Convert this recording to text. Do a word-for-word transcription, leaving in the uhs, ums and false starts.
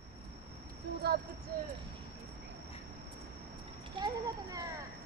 ちょうどアップ中。大変だったね。